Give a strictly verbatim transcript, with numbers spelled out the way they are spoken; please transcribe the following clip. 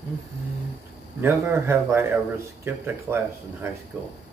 Mm-hmm. Never have I ever skipped a class in high school.